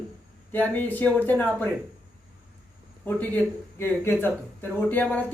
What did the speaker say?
ते आम्ही शेवटच्या नळापर्यंत ओटी घेत जातो. तर ओटी आम्हाला.